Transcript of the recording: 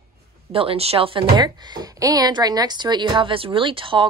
Built-in shelf in there. And right next to it, you have this really tall